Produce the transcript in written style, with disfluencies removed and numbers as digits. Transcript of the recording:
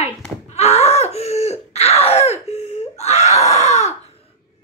Ah! Ah! Ah!